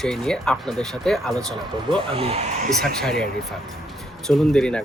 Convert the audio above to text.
নিয়ে আপনাদের সাথে আলোচনা করব আমি ইসহাক শাহরিয়ার রিফাত। চলুন দেরি না।